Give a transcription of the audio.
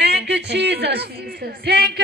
Thank you, Jesus. Thank you.